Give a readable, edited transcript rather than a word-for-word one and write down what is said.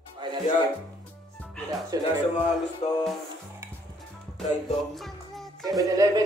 Okay na Yeah. Reaction Kaya sa mga gustong try to. 7-Eleven.